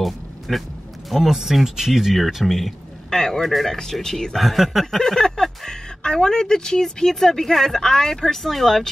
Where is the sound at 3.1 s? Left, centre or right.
Centre.